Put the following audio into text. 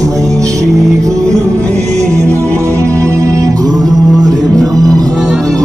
श्री गुरुवे नमः। गुरुर्ब्रह्मा।